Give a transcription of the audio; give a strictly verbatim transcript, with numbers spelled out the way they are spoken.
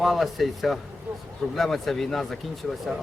І ця проблема, ця війна закінчилася.